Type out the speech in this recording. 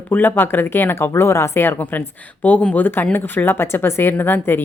புல்லை பார்க்குறதுக்கே எனக்கு அவ்வளோ ஒரு ஆசையாக இருக்கும் ஃப்ரெண்ட்ஸ். போகும்போது கண்ணுக்கு ஃபுல்லாக பச்சை பசேர்னு தான் தெரியும்.